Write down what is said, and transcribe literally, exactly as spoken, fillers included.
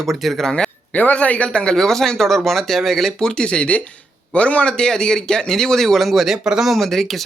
படுத்தியிருக்கிறாங்க. விவசாயிகள் தங்கள் விவசாயம் தொடர்பான தேவைகளை பூர்த்தி செய்து வருமானத்தை அதிகரிக்க நிதி உதவி வழங்குவதே பிரதம மந்திரி கிசான்.